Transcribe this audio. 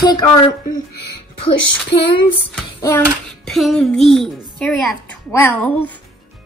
Take our push pins and pin these. Here we have 12.